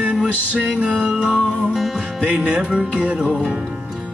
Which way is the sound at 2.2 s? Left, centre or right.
Right.